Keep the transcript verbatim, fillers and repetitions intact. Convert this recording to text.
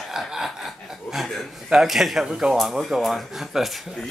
Okay then. Okay, yeah, we'll go on. We'll go on. But.